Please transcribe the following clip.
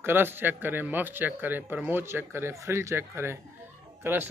Crust check करें, muff check करें, Pramod check करें, फ्रिल चेक करें, क्रस्ट।